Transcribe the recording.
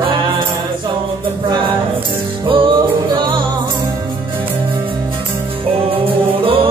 Eyes on the prize. Hold on. Hold on.